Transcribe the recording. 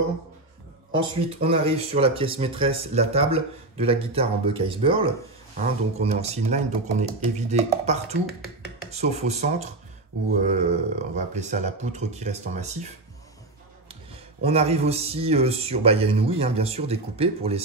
Ensuite, on arrive sur la pièce maîtresse, la table de la guitare en Buckeye Burl. Hein, donc on est en thin line, donc on est évidé partout, sauf au centre, où on va appeler ça la poutre qui reste en massif. On arrive aussi sur, il y a une ouïe, hein, bien sûr, découpée pour les